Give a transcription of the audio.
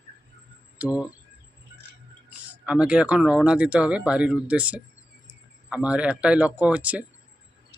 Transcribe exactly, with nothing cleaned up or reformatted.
তো আমাকে এখন রওনা দিতে হবে বাড়ির উদ্দেশ্যে। আমার একটাই লক্ষ্য হচ্ছে।